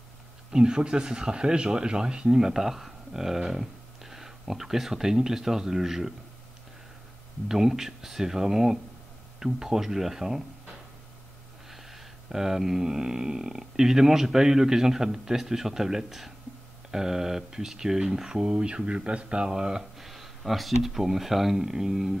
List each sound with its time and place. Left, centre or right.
0.5 s speech: centre
7.4 s speech: centre
11.7 s speech: centre
20.1 s speech: centre